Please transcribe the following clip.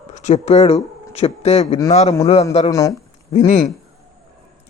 చెప్పాడు. చెప్తే విన్నారు మునులందరూ. విని.